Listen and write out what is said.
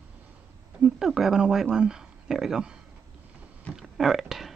I'm still grabbing a white one. There we go. All right.